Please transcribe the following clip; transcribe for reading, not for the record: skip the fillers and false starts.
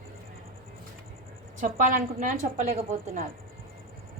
చెప్పాలనుకుంటున్నాను, చెప్పలేకపోతున్నారు.